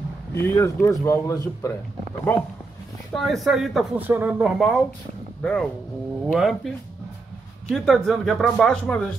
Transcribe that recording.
E as duas válvulas de pré, tá bom? Então é isso aí, tá funcionando normal, né? O amp, que tá dizendo que é para baixo, mas a gente